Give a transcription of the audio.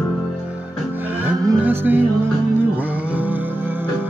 And that's the only one.